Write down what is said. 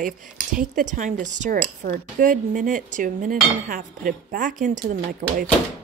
Take the time to stir it for a good minute to a minute and a half. Put it back into the microwave.